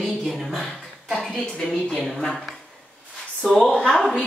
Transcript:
Median mark. Calculate the median mark. So how do we